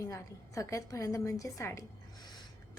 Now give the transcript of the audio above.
आली. सगळ्यात पहिल्यांदा म्हणजे साडी.